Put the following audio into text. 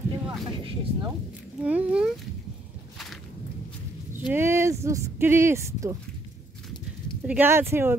Tem uma caixa X, não? Uhum. Jesus Cristo. Obrigado, Senhor.